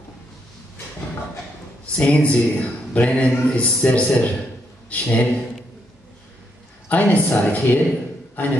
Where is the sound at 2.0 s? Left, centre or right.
Centre.